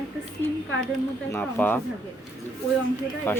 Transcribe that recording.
একটা সিম কার্ডের মতো একটা নাপা। অংশ থাকে, ওই অংশটা।